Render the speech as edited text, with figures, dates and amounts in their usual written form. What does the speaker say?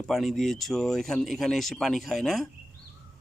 পানি দিয়েছো, এখানে এসে পানি খায় না?